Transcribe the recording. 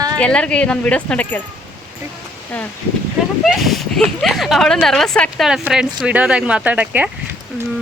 ಎಲ್ಲರಿಗೂ ನನ್ನ ವಿಡಿಯೋಸ್ ನೋಡಕ್ಕೆ ಹೇಳು. ಹಾಂ, ಅವಳು ನರ್ವಸ್ ಆಗ್ತಾಳೆ ಫ್ರೆಂಡ್ಸ್ ವಿಡಿಯೋದಾಗ ಮಾತಾಡೋಕ್ಕೆ.